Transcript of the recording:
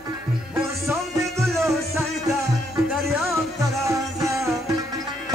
موسم د ګلو سنګ ته دریاب ته راځه.